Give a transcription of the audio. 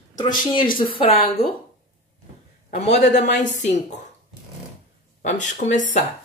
Trouxinhas de frango, a moda da mãe 5. Vamos começar.